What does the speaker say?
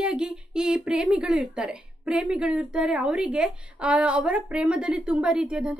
ಈ ಪ್ರೇಮಿಗಳು ಇರ್ತಾರೆ. ಅವರಿಗೆ ಅವರ ಪ್ರೇಮದಲ್ಲಿ ತುಂಬ ರೀತಿಯಾದಂಥ.